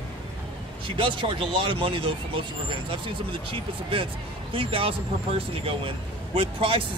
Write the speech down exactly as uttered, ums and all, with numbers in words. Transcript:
She does charge a lot of money, though, for most of her events. I've seen some of the cheapest events, three thousand dollars per person to go in, with prices.